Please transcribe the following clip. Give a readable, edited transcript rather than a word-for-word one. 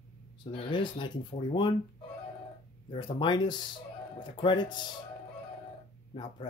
So there it is, 1941. There's the minus with the credits. Now press.